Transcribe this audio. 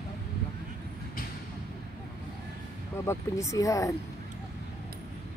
Babak penyisihan.